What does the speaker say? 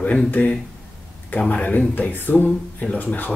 Cámara lenta y zoom en los mejores.